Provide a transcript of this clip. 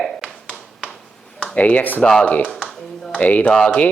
Ax 더하기 A 더하기.